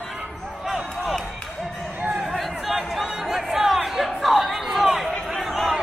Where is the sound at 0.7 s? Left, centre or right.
Centre.